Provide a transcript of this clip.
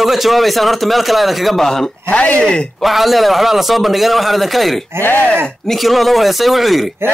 Uga jawaabaysaan horta meel kale idin kaga baahan. Haye. Waxaad leedahay waxbaa lasoo bandhigana, waxaan idinka idhi ninkii looda u heesay wuxuu yidhi.